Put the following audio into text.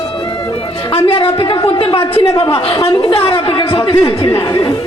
আমি আর অপেক্ষা করতে পারছি না বাবা, আমি কিন্তু আর অপেক্ষা করতে পারছি না।